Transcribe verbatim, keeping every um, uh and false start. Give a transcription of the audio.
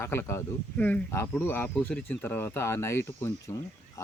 ఆకలి కాదు. ఉమ్. అప్పుడు ఆ పొసురిచ్చిన తర్వాత ఆ నైట్ కొంచెం.